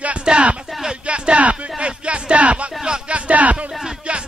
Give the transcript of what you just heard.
Stop. Stop. Stop. Stop.